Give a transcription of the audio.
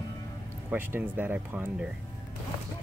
Questions that I ponder.